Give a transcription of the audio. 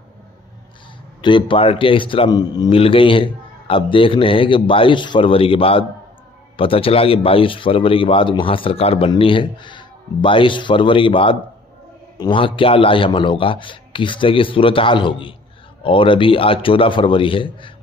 तो ये पार्टियां इस तरह मिल गई हैं। अब देखना है कि 22 फरवरी के बाद पता चला कि 22 फरवरी के बाद वहाँ सरकार बननी है। 22 फरवरी के बाद वहाँ क्या लायहा अमल होगा, किस तरह की सूरत हाल होगी। और अभी आज 14 फरवरी है।